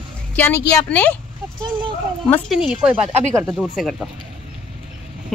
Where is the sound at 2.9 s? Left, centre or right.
Right.